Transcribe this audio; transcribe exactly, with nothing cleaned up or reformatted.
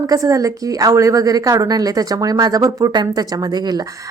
कसं झालं की आवळे वगैरे काढून आणले, त्याच्यामुळे माझा भरपूर टाइम त्याच्यामध्ये गेला.